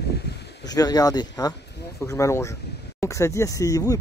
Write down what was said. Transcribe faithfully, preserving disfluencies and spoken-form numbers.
Je vais regarder, hein. Faut que je m'allonge. Donc ça dit asseyez-vous et